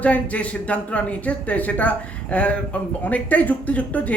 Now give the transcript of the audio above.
যে সিদ্ধান্তটা নিয়েছে সেটা অনেকটাই যুক্তিযুক্ত। যে।